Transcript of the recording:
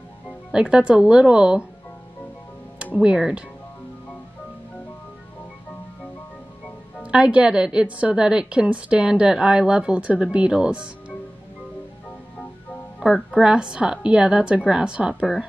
Like, that's a little weird. I get it. It's so that it can stand at eye level to the beetles. Or grasshopper. Yeah, that's a grasshopper.